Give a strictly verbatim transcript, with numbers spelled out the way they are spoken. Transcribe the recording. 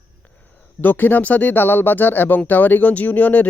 দক্ষিণ হামছাদি, দালাল বাজার এবং তেওয়ারীগঞ্জ ইউনিয়নের।